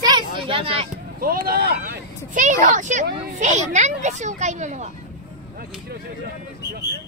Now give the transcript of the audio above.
選手じゃない。そうだ。せいのせい、なんでしょうか今のは。